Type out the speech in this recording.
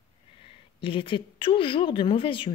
Il était toujours de mauvaise humeur.